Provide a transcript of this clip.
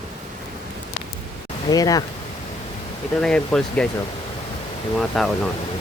Ayan na. Ito na yung falls guys oh. Yung mga tao lang.